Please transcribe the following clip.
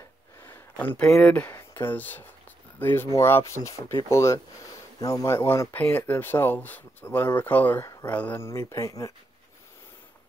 Unpainted, because leaves more options for people that, you know, might want to paint it themselves, whatever color, rather than me painting it.